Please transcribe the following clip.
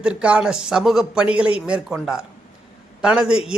சமூக பணிகளை மேற்கொண்டார். தனது.